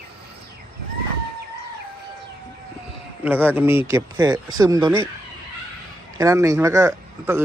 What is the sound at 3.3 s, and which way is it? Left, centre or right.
A man's voice, centre.